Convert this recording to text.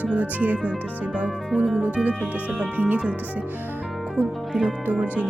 ছিঁড়ে ফেলতেছে বা ফুলগুলো তুলে ফেলতেছে বা ভেঙে ফেলতেছে। খুব বিরক্তকর জিনিস।